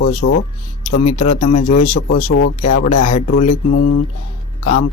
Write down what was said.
છો. તો મિત્ર, તમે જોઈ શકો છો કે આપણે હાઇડ્રોલિકનું કામ.